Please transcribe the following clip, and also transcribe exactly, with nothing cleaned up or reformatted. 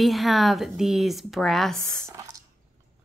We have these brass